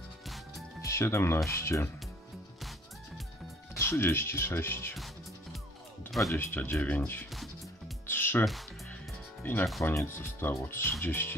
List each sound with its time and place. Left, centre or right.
0.8 s speech: left
3.7 s speech: left
4.9 s music: centre
6.3 s speech: left
8.1 s music: left
9.4 s speech: left